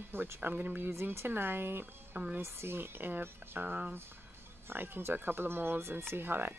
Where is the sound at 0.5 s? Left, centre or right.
Right.